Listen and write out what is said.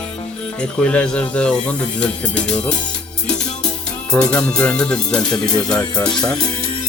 Equalizer'da oradan da düzeltebiliyoruz. Program üzerinde de düzeltebiliyoruz arkadaşlar.